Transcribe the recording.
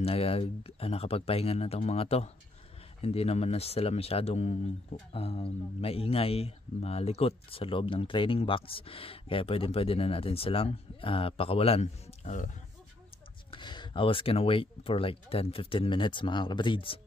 Nakapagpahinga na tong mga to. Hindi naman na sila masyadong maingay, malikot sa loob ng training box. Kaya pwede pwede na natin silang pakawalan. I was gonna wait for like 10-15 minutes, mga kalapatids.